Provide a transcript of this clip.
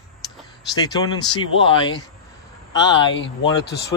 Stay tuned and see why I wanted to switch.